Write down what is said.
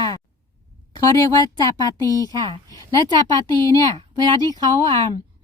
เขาเรียกว่าจาปาตีค่ะ และจาปาตีเนี่ย เวลาที่เขา